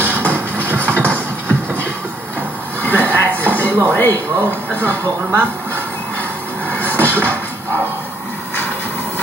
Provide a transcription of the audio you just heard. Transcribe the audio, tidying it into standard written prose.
That's it. Stay low. There you go. That's what I'm talking about.